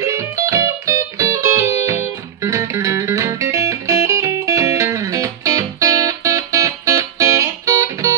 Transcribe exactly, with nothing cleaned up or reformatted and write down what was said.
(no speech)